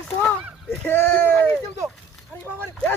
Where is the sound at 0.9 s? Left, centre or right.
Left.